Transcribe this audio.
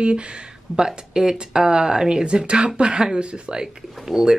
But it, I mean, it zipped up, but I was just like literally.